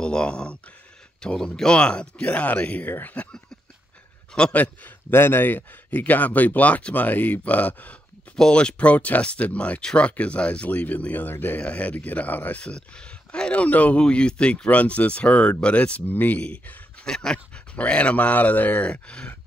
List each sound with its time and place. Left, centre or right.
0.0 s speech: centre; by 3.3 s left
4.5 s speech: left
5.1 s speech: left
8.4 s speech: centre; by 11.6 s left
11.6 s speech: left
12.5 s speech: centre
13.9 s speech: centre
16.1 s speech: left
17.0 s dog: centre
17.7 s speech: left